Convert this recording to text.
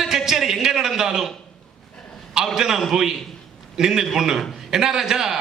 கச்சேரி எங்க நடந்தாலும் அவர்கிட்ட நான் போய் நின்று இது பண்ணுவேன். என்ன ராஜா?